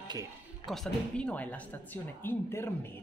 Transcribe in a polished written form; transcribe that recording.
Che Costa del Pino è la stazione intermedia.